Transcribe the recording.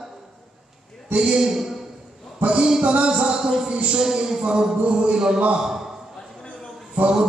Tig nin, "Fa in tanaza'tum fi syai'in farudduhu ilallah.